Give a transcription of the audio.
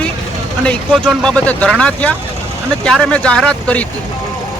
અને ઇકોઝોન બાબતે ધરણા થયા અને ત્યારે મેં જાહેરાત કરી હતી.